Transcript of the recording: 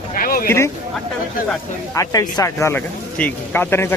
किती? 2860 झालं का? ठीक आहे. कातरणीचा.